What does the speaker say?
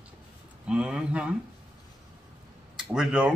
We don't.